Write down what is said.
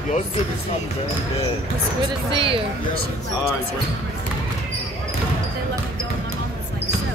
Yo, it's good to see you, man. I'm good. Good to see you. All right, bro. They let me go, and my mom was like, so.